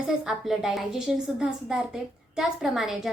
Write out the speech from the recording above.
तसेच आपलं डायजेशनसुद्धा सुधारते. त्याचप्रमाणे.